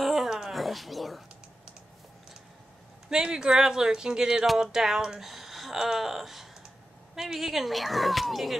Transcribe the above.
Maybe Graveler can get it all down. Maybe he can.